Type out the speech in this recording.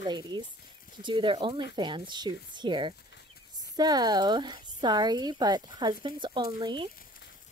Ladies to do their OnlyFans shoots here. So, sorry, but husbands only.